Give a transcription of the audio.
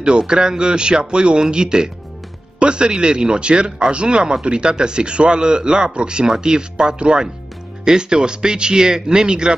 De o creangă și apoi o înghite. Păsările rinocer ajung la maturitatea sexuală la aproximativ 4 ani. Este o specie nemigratorie.